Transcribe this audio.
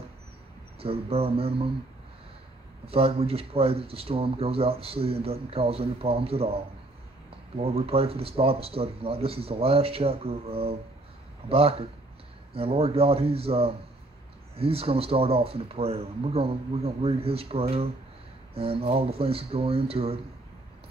To the bare minimum. In fact, we just pray that the storm goes out to sea and doesn't cause any problems at all. Lord, we pray for this Bible study tonight. This is the last chapter of Habakkuk. And Lord God, he's going to start off in a prayer. And we're going to read his prayer and all the things that go into it.